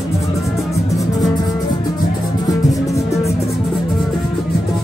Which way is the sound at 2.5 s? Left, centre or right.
Centre.